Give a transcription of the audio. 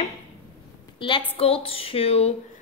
Let's go to